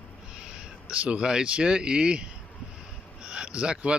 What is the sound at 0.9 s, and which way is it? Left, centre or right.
Speech, right.